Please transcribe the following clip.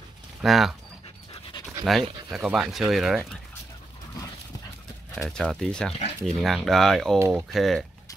Nào. Đấy, đã có bạn chơi rồi đấy. Để chờ tí xem, nhìn ngang. Đây, ok.